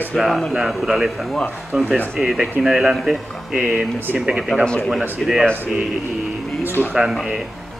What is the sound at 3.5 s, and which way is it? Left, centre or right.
Speech, right.